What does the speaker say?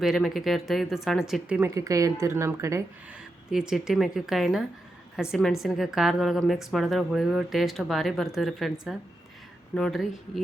ಬೇರೆ ಮೆಕ್ಕೆಕಾಯಿ ಇರ್ತದೆ. ಇದು ಸಣ್ಣ ಚಿಟ್ಟಿ ಮೆಕ್ಕೆಕಾಯಿ ಅಂತೀರಿ ನಮ್ಮ ಕಡೆ. ಈ ಚಿಟ್ಟಿ ಮೆಕ್ಕೆಕಾಯಿನ ಹಸಿಮೆಣ್ಸಿನ್ಕಾಯಿ ಖಾರದೊಳಗೆ ಮಿಕ್ಸ್ ಮಾಡಿದ್ರೆ ಹುಳಿ ಹುಳಿ ಟೇಸ್ಟ್ ಭಾರಿ ಬರ್ತದೆ ರೀ ಫ್ರೆಂಡ್ಸ. ನೋಡಿರಿ.